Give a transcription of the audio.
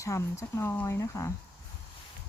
ฉ่ำๆ จักหน่อยนะคะ